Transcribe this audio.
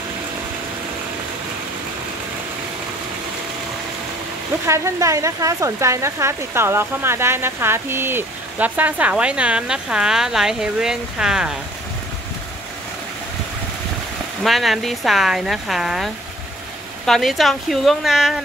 ลูกค้าท่านใดนะคะสนใจนะคะ ติดต่อเราเข้ามาได้นะคะที่รับสร้างสระว่ายน้ำนะคะไลท์เฮเว่นค่ะ มาน้ำดีไซน์นะคะ ตอนนี้จองคิวล่วงหน้า